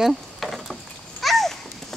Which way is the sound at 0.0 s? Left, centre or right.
Centre.